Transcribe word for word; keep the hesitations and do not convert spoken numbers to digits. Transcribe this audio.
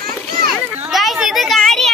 Guys, ഇത്.